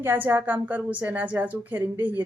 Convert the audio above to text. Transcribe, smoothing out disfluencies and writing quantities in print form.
કે આજે આ કામ કરવું છે અને આજે આ ઉખેરીને બેસીએ.